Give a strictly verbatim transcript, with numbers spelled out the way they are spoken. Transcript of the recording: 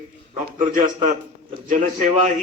Doctor जे असतात, तर जनसेवा ही.